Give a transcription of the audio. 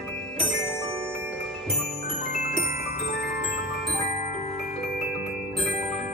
(no speech)